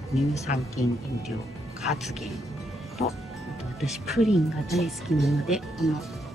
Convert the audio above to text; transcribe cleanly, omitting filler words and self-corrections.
乳酸菌飲料カツゲンと、あと私プリンが大好きなので、この。